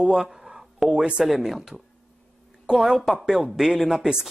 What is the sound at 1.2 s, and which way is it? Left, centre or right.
Speech, centre.